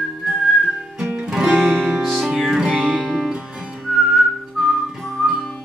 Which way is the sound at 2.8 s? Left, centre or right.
Centre.